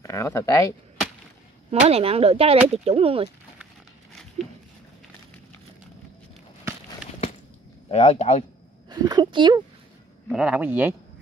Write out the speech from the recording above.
Ảo thật đấy. Món này mà ăn được chắc là để tiệt chủng luôn rồi. Trời ơi trời. Không chiếu. Mà nó làm cái gì vậy?